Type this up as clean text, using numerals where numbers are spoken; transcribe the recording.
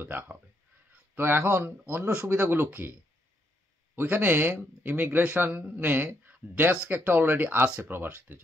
দেওয়া হবে। তো এখন অন্য সুবিধাগুলো কি? ওইখানে ইমিগ্রেশনে ডেস্ক একটা অলরেডি আছে প্রবাসীদের।